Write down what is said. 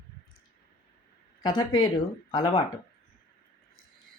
కథ పేరు అలవాటు.